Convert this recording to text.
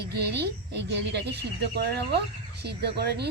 এই গেঁড়িটাকে সিদ্ধ করে নেবো। সিদ্ধ করে নিয়ে।